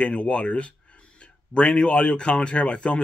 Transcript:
Daniel Waters. Brand new audio commentary by film